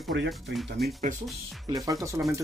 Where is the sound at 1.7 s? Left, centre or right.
Centre.